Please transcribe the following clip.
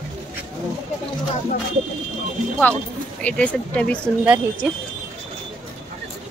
Wow, ଏ ଡ୍ରେସଟା ବି ସୁନ୍ଦର ହେଇଛେ।